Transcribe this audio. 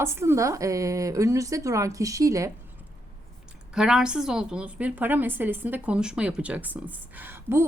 Aslında önünüzde duran kişiyle kararsız olduğunuz bir para meselesinde konuşma yapacaksınız. Bu